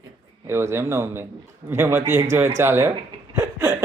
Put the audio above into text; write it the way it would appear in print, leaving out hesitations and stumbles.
એવું છે એમ ને મમ્મી? બેમાંથી એક જોડે ચાલે.